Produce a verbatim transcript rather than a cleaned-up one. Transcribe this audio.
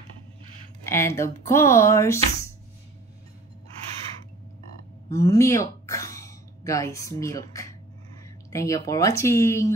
And of course, milk. Guys, milk. Thank you for watching.